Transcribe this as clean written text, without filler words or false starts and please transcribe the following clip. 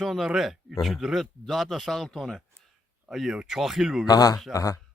Sonra re, içi re, data sağ tone. Ay, çaxil bu. Aha, aha.